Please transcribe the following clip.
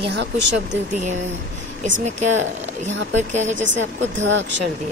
यहाँ कुछ शब्द दिए हुए हैं, इसमें क्या, यहाँ पर क्या है, जैसे आपको ध अक्षर दिया।